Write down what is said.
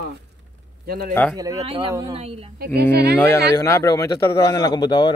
Ya no le dije si le había trabado o no. No, ya no dijo nada, pero como ahorita está trabajando en la computadora.